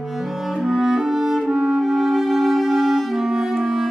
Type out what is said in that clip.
(no speech)